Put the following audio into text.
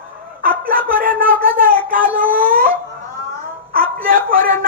आपल्या पोरे नाव कसं आहे? कालू. आपल्या पोरे.